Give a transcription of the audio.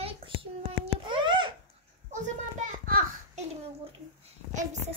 Kuşumdan yapayım. O zaman ben ah elimi vurdum. Elbise.